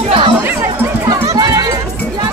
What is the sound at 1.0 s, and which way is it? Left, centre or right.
Music, right.